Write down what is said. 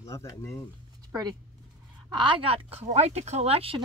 Love that name. It's pretty. I got quite the collection.